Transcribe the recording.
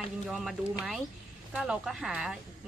ยินยอมมาดูไหมก็เราก็หา